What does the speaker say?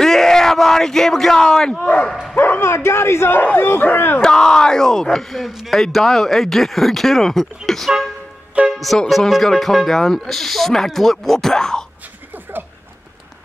Yeah, buddy, keep it going. Oh my God, he's on the dual crown. Dialed. Hey, dial. Hey, get him. Get him. So someone's got to come down, smack the lip, whoop pow.